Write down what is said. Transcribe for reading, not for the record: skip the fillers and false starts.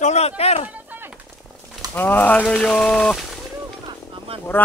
Colok, ker. Aduh yo. Aman.